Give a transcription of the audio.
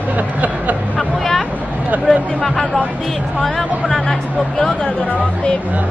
Aku ya berhenti makan roti, soalnya aku pernah naik 10 kilo gara-gara roti.